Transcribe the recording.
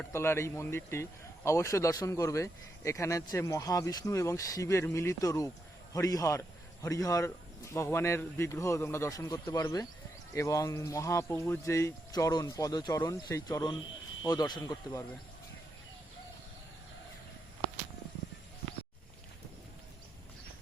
তলার এই মন্দিরটি অবশ্যই দর্শন করবে। এখানে হচ্ছে মহাবিষ্ণু এবং শিবের মিলিত রূপ হরিহর, হরিহর ভগবানের বিগ্রহ তোমরা দর্শন করতে পারবে এবং মহাপ্রভুর যেই চরণ, পদচরণ, সেই চরণ ও দর্শন করতে পারবে।